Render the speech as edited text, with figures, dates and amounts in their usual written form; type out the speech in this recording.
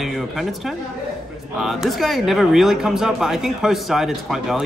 Your opponent's turn. This guy never really comes up, but I think post-side it's quite valuable.